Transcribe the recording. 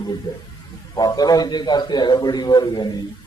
పెట్టారు. కొత్తలో అయితే కాస్త ఎగబడేవారు కానీ.